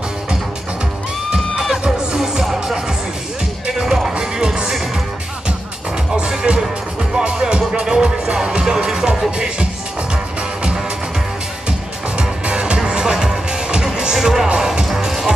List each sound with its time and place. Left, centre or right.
1.6 s music: centre
2.0 s music: centre
2.4 s music: centre
3.6 s music: centre
6.1 s music: right
12.2 s music: right
14.1 s music: centre